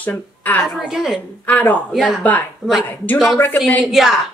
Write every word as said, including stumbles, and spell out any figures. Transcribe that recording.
Them at Ever all. Again. At all. Yeah. Like, bye. Like, bye. Do not recommend. Yeah.